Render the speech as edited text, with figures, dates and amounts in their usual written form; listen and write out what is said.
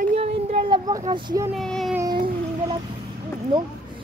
Año vendrán las vacaciones de la... No.